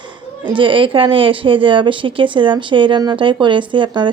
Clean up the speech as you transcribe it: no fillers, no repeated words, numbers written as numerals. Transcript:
যে এখানে এসে যেভাবে শিখেছিলাম সেই রান্নাটাই করেছি আপনাদের।